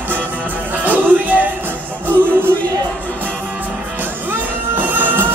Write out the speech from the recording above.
Ooh yeah, ooh yeah.